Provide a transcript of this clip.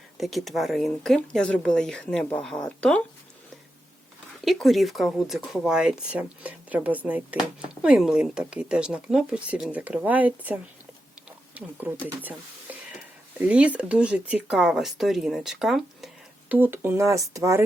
Такі тваринки. Я зробила їх небагато. І корівка гудзик ховається, треба знайти. Ну і млин такий теж на кнопочці, він закривається, крутиться. Ліс, дуже цікава сторіночка. Тут у нас тваринки.